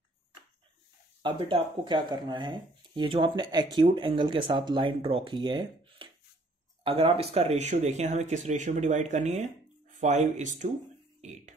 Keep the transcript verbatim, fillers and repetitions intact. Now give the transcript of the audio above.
अब बेटा आपको क्या करना है, ये जो आपने एक्यूट एंगल के साथ लाइन ड्रॉ की है, अगर आप इसका रेशियो देखें, हमें किस रेशियो में डिवाइड करनी है, five is to eight.